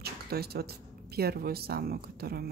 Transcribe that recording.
То есть вот первую самую, которую мы